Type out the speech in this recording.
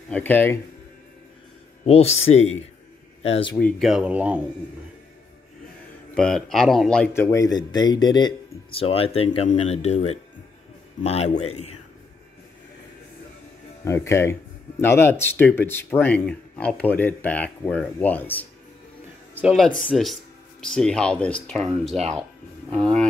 Okay? We'll see as we go along. But I don't like the way that they did it, so I think I'm going to do it my way. Okay. Now that stupid spring, I'll put it back where it was. So let's just see how this turns out. All right.